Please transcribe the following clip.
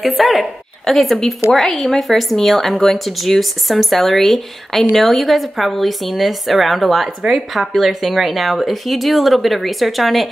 Get started. Okay, so before I eat my first meal, I'm going to juice some celery. I know you guys have probably seen this around a lot. It's a very popular thing right now, but if you do a little bit of research on it,